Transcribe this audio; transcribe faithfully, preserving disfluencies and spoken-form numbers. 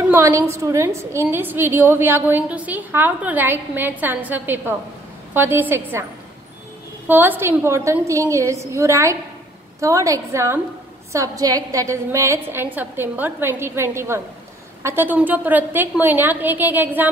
Good morning students. In this video we are going to see how to write maths answer paper for this exam. First important thing is you write third exam subject, that is maths, and September twenty twenty-one. आता तुमच्यो प्रत्येक म्हयन्याक एक एक exam.